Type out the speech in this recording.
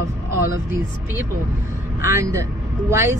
Of all of these people. And why